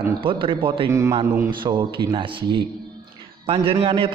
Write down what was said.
Bot repoting manungsa kinasihi. Panjenengane.